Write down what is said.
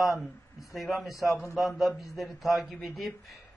Instagram hesabından da bizleri takip edip.